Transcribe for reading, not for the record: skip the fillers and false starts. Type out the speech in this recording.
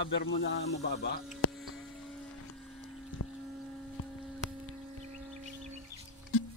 Cover mo na mababa.